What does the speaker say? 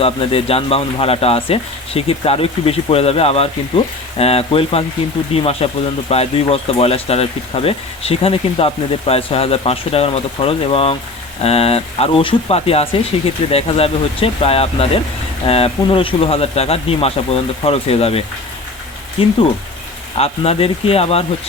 আপনাদের যানবাহন ভাড়াটা আছে, সেক্ষেত্রে আরও একটু বেশি পড়ে যাবে। আবার কিন্তু কোয়েল পাখি কিন্তু ডিম আসা পর্যন্ত প্রায় 2 বস্তা broiler starter feed খাবে, সেখানে কিন্তু আপনাদের প্রায় 6500 টাকার মতো খরচ। এবং আর ওষুধপাতি আছে, সেক্ষেত্রে দেখা যাবে হচ্ছে প্রায় আপনাদের 15-16 হাজার টাকা ডিম আসা পর্যন্ত খরচ হয়ে যাবে। কিন্তু আপনাদেরকে আবার হচ্ছে।